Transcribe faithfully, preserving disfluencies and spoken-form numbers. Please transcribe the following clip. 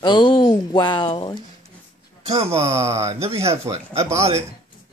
Oh, wow. Come on, let me have one. I bought it.